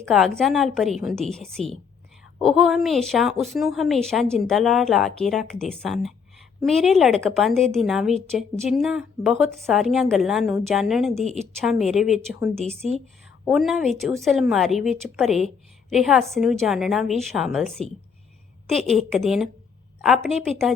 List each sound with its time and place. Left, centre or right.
0.0 s a woman's voice: centre
12.6 s speech: centre
13.4 s a woman's voice: centre